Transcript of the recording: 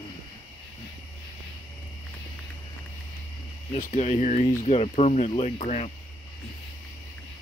This guy here, he's got a permanent leg cramp.